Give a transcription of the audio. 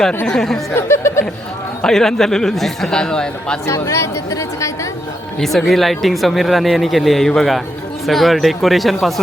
हैराण झालेलो दिसतं. सगळ्या जत्रेचं काय तर. ही सगळी लाइटिंग समीर राणे यांनी केली आहे. ही बघा, सगळं डेकोरेशन पासून.